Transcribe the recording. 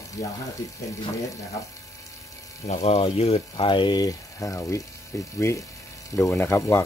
ยาว 50 เซนติเมตรนะครับ เราก็ยืดไป 5 วิ 10 วิ ดูนะครับว่า